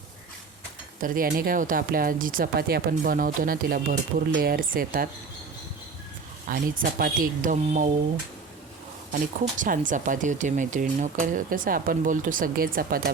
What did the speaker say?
तर याने काय होतं, आपल्या जी चपाती आपण बनवतो ना तिला भरपूर लेयर्स येतात आणि चपाती एकदम मऊ आणि खूप छान चपाती होते मैत्रिणींनो. कसं आपण बोलतो सगळे चपात्या.